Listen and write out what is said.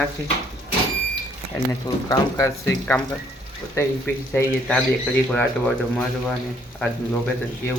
નાખી એને થોડું કામકાજ છે, કામકાજ પતાવી પછી જઈએ ધાબે ઘડીક વાર આટો બાટો મારવાને. આજનું લોકેશન કેવું.